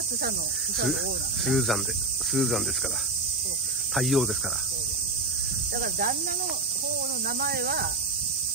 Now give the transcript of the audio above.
スサノオ。スーザンですから。太陽ですから。だから旦那の方の名前は。